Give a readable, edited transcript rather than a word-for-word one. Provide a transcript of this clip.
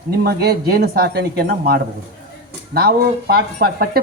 ನಿಮಗೆ ಜೇನು ಸಾಕಾಣಿಕೆಯನ್ನು ಮಾಡಬಹುದು. ನಾವು ಪಠ್ಯ.